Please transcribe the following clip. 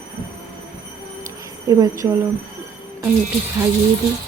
এবার চলো আমি একটু সাজিয়ে দিই।